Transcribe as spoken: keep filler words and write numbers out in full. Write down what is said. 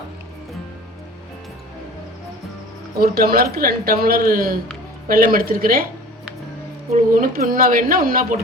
ஒரு டம்ளருக்கு ரெண்டு டம்ளர் வெல்லம் எடுத்துருக்கிறேன். உங்களுக்கு உணுப்பு இன்னும் வேணுன்னா இன்னும் போட்டு.